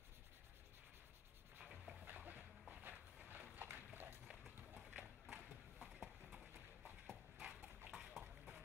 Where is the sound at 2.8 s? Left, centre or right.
Right.